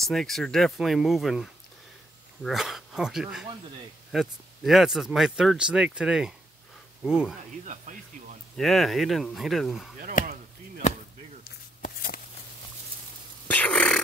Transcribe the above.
Snakes are definitely moving. Third one today. It's my third snake today. Ooh. Yeah, he's a feisty one. Yeah, he didn't. The other one was a female, was bigger.